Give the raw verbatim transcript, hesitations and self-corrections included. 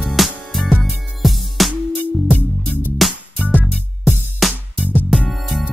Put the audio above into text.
(no speech)